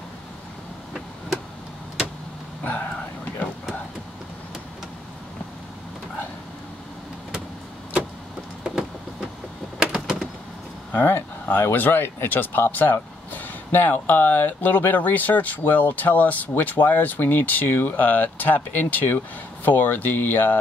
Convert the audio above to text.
Here we go. All right, I was right. It just pops out. Now, a little bit of research will tell us which wires we need to tap into for the